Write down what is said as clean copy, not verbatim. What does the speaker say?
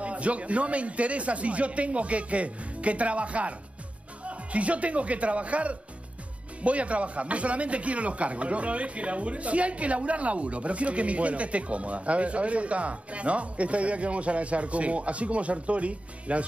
Yo no me interesa si yo tengo que trabajar. Si yo tengo que trabajar, voy a trabajar. No solamente quiero los cargos. Si hay que laburar, laburo, pero quiero que mi gente esté cómoda. A ver, está, ¿no? Esta idea que vamos a lanzar, así como Sartori lanzó.